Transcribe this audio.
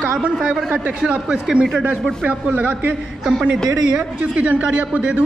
Carbon fibre का texture आपको इसके मीटर डैशबोर्ड पे आपको लगा के कंपनी दे रही है। जिसकी जानकारी आपको दे दूं।